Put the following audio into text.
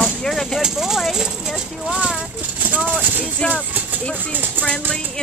You're a good boy. Yes, you are. So he seems friendly.